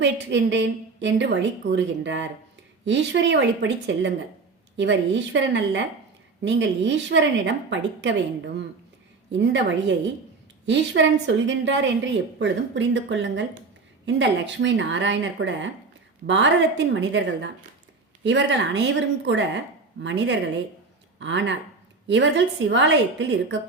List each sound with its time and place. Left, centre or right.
0.0 s a woman's voice: right
9.4 s a woman's voice: right